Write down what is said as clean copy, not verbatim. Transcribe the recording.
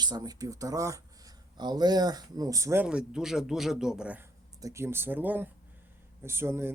Самих 1,5. Але, ну, сверлить дуже-дуже добре. Таким сверлом. Ось вони.